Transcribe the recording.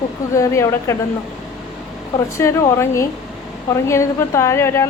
കുക്കു കയറി അവിടെ കിടന്നു. കുറച്ച് നേരം ഉറങ്ങി. ഇതിപ്പോൾ താഴെ ഒരാൾ.